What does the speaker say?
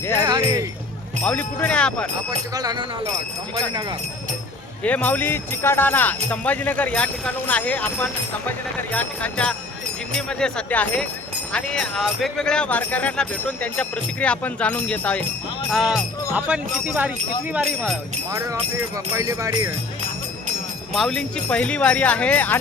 जय हरी. माऊली, कुठून आहे आपण? आपण चिकलठाण्याहून आलो आहोत, संभाजीनगर. हे माऊली चिकलठाणा संभाजीनगर या ठिकाणाहून आहे. आपण संभाजीनगर या ठिकाणच्या दिंडीमध्ये सध्या आहे आणि वेगवेगळ्या वारकऱ्यांना भेटून त्यांच्या प्रतिक्रिया आपण जाणून घेत आहे. आपण किती वारी, कितवी वारी? मारे आपली पहिली बारी आहे. माऊलींची पहिली वारी आहे. आणि.